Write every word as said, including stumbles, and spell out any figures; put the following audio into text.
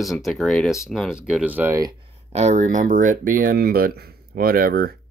Isn't the greatest, not as good as I, I remember it being, but whatever.